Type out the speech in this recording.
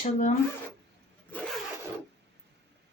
Açalım.